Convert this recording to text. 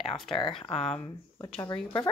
after, whichever you prefer.